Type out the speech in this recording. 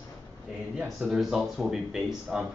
And yeah, so the results will be based on